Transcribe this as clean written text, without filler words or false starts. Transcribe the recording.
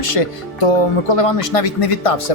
То Микола Іванович навіть не вітався.